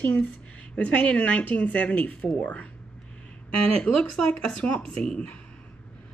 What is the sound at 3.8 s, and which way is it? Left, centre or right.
Speech, left.